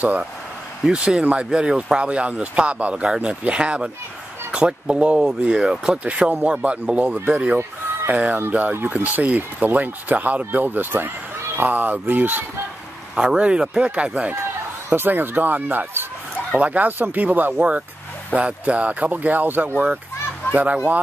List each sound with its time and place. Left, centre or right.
0.8 s speech: centre
8.1 s speech: right
13.1 s speech: centre
14.9 s speech: right
16.5 s speech: right
17.6 s speech: right